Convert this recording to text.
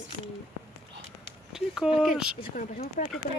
Chicos. Es cuando pasemos por aquí con